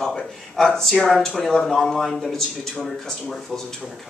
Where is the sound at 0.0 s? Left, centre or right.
Centre.